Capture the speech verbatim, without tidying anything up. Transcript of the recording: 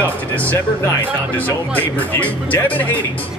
Up to December ninth on D A Z N pay-per-view, Devin Haney.